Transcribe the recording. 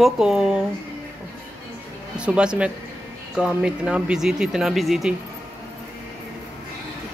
Cocoa, सुबह से मैं काम में इतना बिज़ी थी, इतना बिज़ी थी।